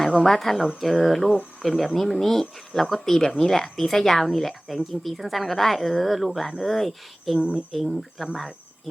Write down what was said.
มายความว่าถ้าเราเจอลูกเป็นแบบนี้มันนี่เราก็ตีแบบนี้แหละ ตีซะยาวนี่แหละ แต่จริงๆตีสั้นๆก็ได้เออลูกหลานเอ้ยเองลำบาก